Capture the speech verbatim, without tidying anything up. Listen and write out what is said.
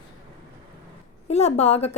ఇలా బాగా.